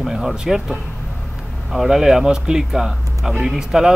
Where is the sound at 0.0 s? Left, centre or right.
Centre.